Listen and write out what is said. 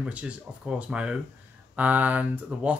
Which is of course my own, and the What.